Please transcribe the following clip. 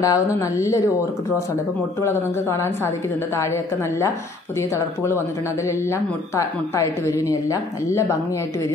ഉണ്ടാകുന്ന നല്ലൊരു ഓർക്കിഡ് റോസാണ്. ഇപ്പോൾ മുട്ടുകളൊക്കെ നിങ്ങൾക്ക് കാണാൻ സാധിക്കുന്നുണ്ട്. താഴെയൊക്കെ നല്ല പുതിയ തളർപ്പുകൾ വന്നിട്ടുണ്ട്. അതിലെല്ലാം മുട്ടായിട്ട് വരും. ഇനിയെല്ലാം നല്ല ഭംഗിയായിട്ട് വരും.